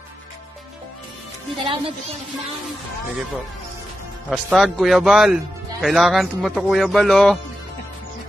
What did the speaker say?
Salamat po. Sige po. Hashtag Kuya Bal. Kailangan mo to, Kuya Bal, oh.